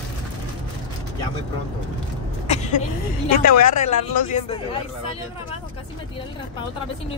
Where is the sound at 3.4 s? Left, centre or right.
Left.